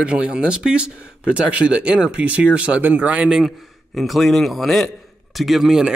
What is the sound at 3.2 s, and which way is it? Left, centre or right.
Speech, centre.